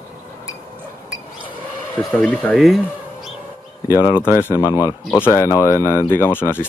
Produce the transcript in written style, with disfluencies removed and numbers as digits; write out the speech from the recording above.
Se estabiliza ahí. Y ahora lo traes en manual. O sea, digamos en asistencia.